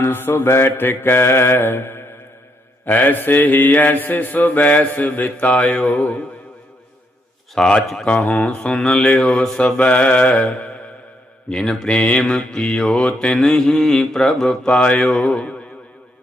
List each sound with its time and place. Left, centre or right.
0.0 s mantra: left
5.5 s speech: left
7.5 s mantra: centre
10.4 s music: centre
11.4 s mantra: centre
14.9 s speech: centre
15.2 s speech: centre